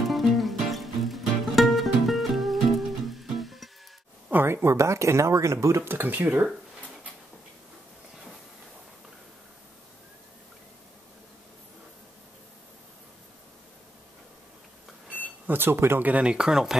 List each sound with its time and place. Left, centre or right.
0.0 s music: centre
4.3 s speech: right
15.4 s speech: right
16.1 s speech: centre